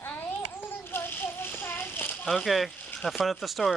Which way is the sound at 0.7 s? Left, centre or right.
Left.